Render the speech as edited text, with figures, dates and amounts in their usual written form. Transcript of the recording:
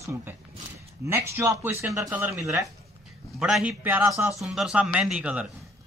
Suit है। Next जो आपको इसके अंदर कलर मिल रहा है, बड़ा ही प्यारा सा सुंदर सा मेहंदी कलर।